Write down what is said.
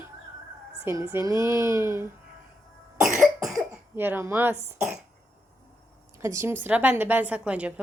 Seni seni. Yaramaz. Hadi şimdi sıra bende, ben saklanacağım.